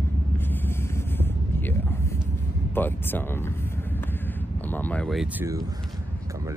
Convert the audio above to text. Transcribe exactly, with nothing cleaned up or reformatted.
Yeah, but um, I'm on my way to Câmara.